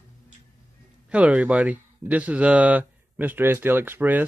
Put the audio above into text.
Hello everybody, this is Mr. SDL Express.